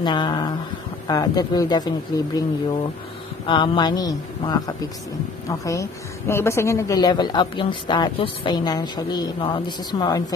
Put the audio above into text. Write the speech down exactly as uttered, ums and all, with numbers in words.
Na uh, that will definitely bring you uh, money, mga kapixie. Okay? Yung iba sa inyo, nag-level up yung status financially, no? This is more on.